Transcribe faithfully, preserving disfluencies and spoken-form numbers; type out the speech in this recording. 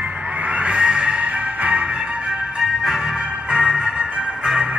(no speech)